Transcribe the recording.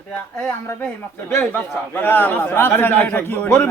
এই আমরা বেহি মাপ। বেহি বাচ্চা। গরিব।